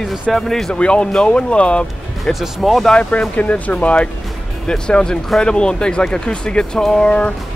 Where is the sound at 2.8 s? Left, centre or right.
Centre.